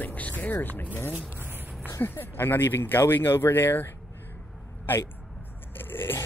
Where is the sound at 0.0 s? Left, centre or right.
Left.